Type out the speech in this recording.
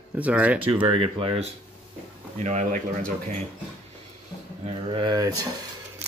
It's all right. Two very good players. You know, I like Lorenzo Cain. All right.